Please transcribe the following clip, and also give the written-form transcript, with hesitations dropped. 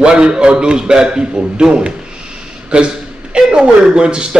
What are those bad people doing? Because ain't nowhere you're going to stop.